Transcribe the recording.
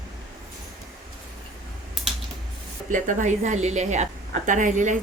आपले आता भाई झालेले आहे. आता राहिलेले आहे.